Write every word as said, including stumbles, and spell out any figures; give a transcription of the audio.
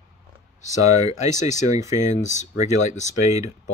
So A C ceiling fans regulate the speed.